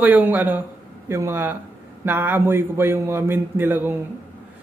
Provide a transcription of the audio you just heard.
Ko yung ano, yung mga naaamoy ko pa yung mga mint nila kung.